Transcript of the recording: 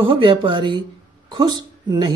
वह व्यापारी खुश नहीं।